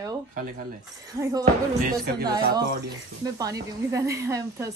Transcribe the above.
खा ले खा ले। I hope आपको रूम पसंद आया हो। मैं पानी पीऊंगी पहले, I am.